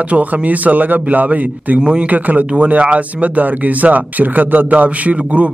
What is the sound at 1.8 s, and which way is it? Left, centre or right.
Speech, right.